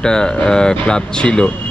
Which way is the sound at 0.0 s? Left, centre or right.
Left.